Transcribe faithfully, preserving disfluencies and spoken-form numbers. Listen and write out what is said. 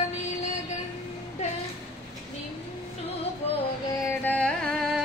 నీలకంఠ నిన్ను పొగడా.